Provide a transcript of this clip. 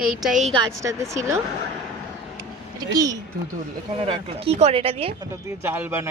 এইটা এই গাছটাতে ছিল। এটা কি? ধুধুল এখানে রাখলাম। কি করে এটা দিয়ে? এটা দিয়ে জাল বানায়।